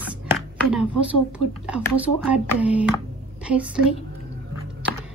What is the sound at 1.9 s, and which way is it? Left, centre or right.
A woman's voice, centre.